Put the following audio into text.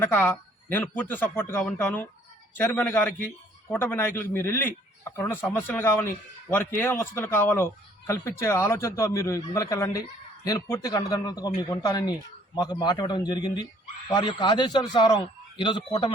కనుక నేను పూర్తి సపోర్ట్గా ఉంటాను. చైర్మన్ గారికి, కూటమి నాయకులకి మీరు వెళ్ళి అక్కడ ఉన్న సమస్యలు కావాలని, వారికి ఏం వసతులు కావాలో కల్పించే ఆలోచనతో మీరు ముందరికెళ్ళండి. నేను పూర్తిగా అండదండలతో మీకు ఉంటానని మాకు మాట ఇవ్వడం జరిగింది. వారి యొక్క ఆదేశానుసారం ఈరోజు కూటమి.